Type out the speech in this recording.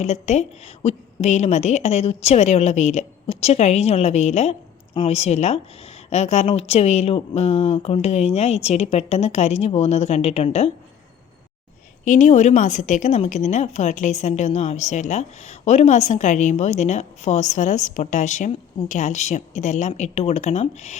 രാവിലത്തെ വെയിൽ മതി, അതായത് ഉച്ച വരെയുള്ള വെയിൽ. ഉച്ച കഴിഞ്ഞുള്ള വെയിൽ ആവശ്യമില്ല. കാരണം ഉച്ച വെയിൽ കൊണ്ടു കഴിഞ്ഞാൽ ഈ ചെടി പെട്ടെന്ന് കരിഞ്ഞു പോകുന്നത് കണ്ടിട്ടുണ്ട്. ഇനി ഒരു മാസത്തേക്ക് നമുക്കിതിന് ഫെർട്ടിലൈസറിന്റെ ഒന്നും ആവശ്യമില്ല. ഒരു മാസം കഴിയുമ്പോൾ ഇതിന് phosphorus, potassium, calcium ഇതെല്ലാം ഇട്ട് കൊടുക്കണം.